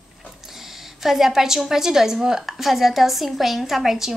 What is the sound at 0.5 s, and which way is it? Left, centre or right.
A woman's voice, centre.